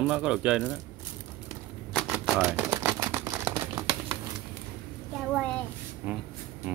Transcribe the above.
Nó có đồ chơi nữa đó. Rồi. Ừ.